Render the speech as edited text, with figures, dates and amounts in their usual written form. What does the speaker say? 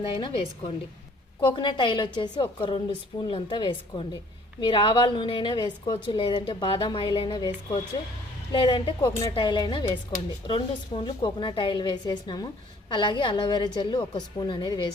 అయినా వేసుకోండి. Coconut oil వచ్చేసి ఒక 2 స్పూన్లంతా వేసుకోండి. మీరు ఆవాల నూనె అయినా వేసుకోవచ్చు, లేదంటే బాదం ఆయిల్ అయినా వేసుకోవచ్చు, లేదంటే కోకోనట్ ఆయిల్ అయినా వేసుకోండి. 2 స్పూన్లు కోకోనట్ ఆయిల్ వేసేసినాము. అలాగే aloe vera gel 1 spoon అనేది.